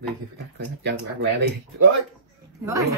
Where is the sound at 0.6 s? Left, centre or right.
Right.